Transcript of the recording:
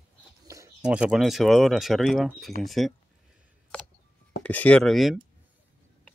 Vamos a poner el cebador hacia arriba, fíjense, que cierre bien.